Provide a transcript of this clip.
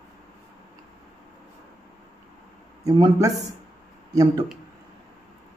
M1 plus M2.